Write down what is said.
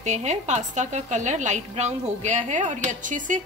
हैं पास्ता का colour light brown हो गया है और ये अच्छे से।